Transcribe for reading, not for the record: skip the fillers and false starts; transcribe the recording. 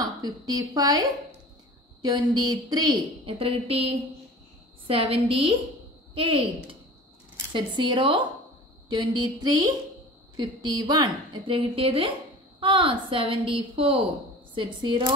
55 23 എത്ര കിട്ടി? 78. Set 0 23 51 എത്ര കിട്ടിയത്? 74. Set 0.